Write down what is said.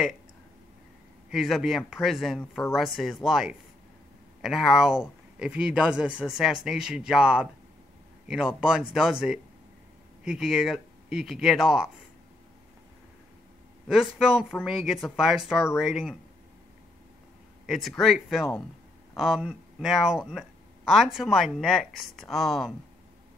He's going to be in prison for the rest of his life. And how if he does this assassination job, you know, if Buns does it, he could get off. This film for me gets a 5-star rating. It's a great film. Now, on to my next